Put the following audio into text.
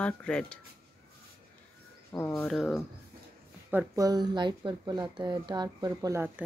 Red और purple, light purple आता है, डार्क पर्पल आता है।